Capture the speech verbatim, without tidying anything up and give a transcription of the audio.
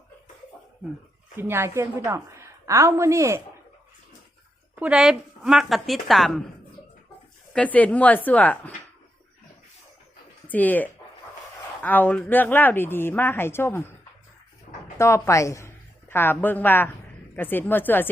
อืมกินยาเก่งพี่น้อง เอามื้อนี้ ผู้ใดมักก็ติดตาม เกษตรมั่วซั่ว สิ เอาเรื่องเล่าวดีๆ มาให้ชม ต่อไป ถ้าเบิ่งว่าเกษตรมั่วซั่ว